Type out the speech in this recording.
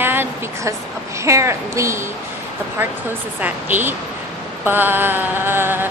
And because apparently the park closes at 8, but